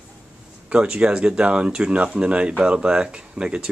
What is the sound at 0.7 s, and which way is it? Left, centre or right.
Speech, right.